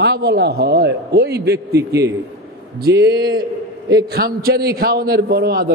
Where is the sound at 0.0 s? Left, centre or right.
Right.